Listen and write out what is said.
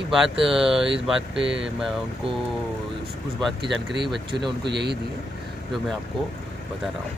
इस बात पे मैं उनको उस बात की जानकारी बच्चों ने उनको यही दी है जो मैं आपको बता रहा हूँ।